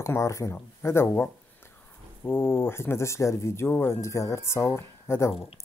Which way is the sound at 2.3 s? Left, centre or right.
Left.